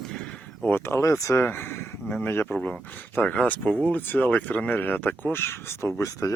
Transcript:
От, але це не є проблема. Так, газ по вулиці, електроенергія також, стовби стоять.